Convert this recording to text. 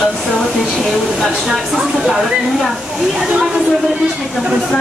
So fish here with the black stripes. This is a barracuda.